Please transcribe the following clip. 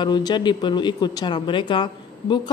Jadi perlu ikut cara mereka, bukan.